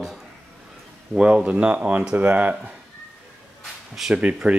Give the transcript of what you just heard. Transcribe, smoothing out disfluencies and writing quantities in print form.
Weld a nut onto that. It should be pretty